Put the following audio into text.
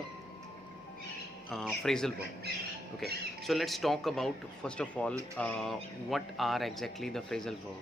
Phrasal verb. Okay, so let's talk about first of all what are exactly the phrasal verb.